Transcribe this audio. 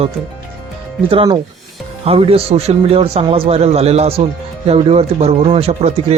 होते. मित्रांनो, हा व्हिडिओ सोशल मीडियावर चांगलाच व्हायरल झालेला असून या व्हिडिओवरती भरभरून अशा प्रतिक्रिया.